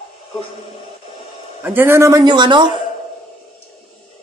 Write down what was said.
Andyan na naman yung ano?